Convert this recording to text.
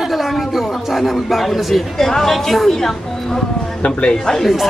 Dalangin ko at sana magbago na siya. Ng place. Place.